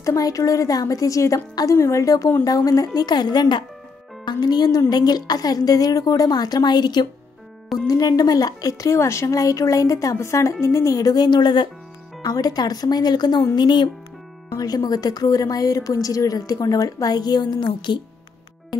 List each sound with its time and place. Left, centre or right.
0.0 s a woman's voice: left
7.8 s a woman's voice: left
12.2 s speech: left
14.6 s a woman's voice: left